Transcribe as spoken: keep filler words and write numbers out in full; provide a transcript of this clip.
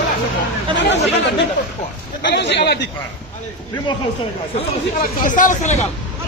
Allons-y à la D I C. Li moo xew Sénégal. C'est ça le Sénégal.